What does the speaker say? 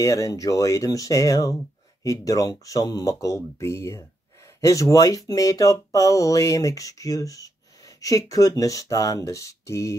Enjoyed himsel, he drunk some muckle beer. His wife made up a lame excuse, she couldna stand the steer.